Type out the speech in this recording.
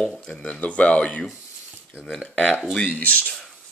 And then the value, and then at least.